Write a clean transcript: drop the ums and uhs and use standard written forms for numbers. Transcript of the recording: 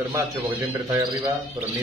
El macho, porque siempre está ahí arriba, pero el